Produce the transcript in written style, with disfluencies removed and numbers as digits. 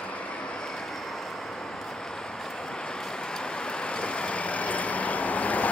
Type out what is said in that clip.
(no speech)